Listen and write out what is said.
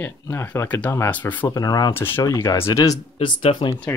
Now I feel like a dumbass for flipping around to show you guys. It's definitely